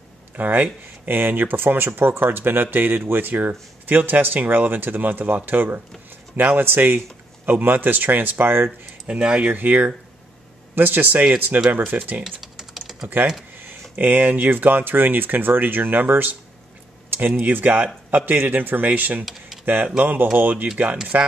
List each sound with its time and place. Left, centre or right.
0.4 s speech: right
8.6 s speech: right
9.5 s speech: right
12.3 s typing: centre
13.6 s speech: right